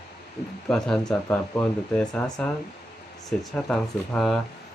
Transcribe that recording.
Padañca pappontu tesāsā sijjhataṃ subhā.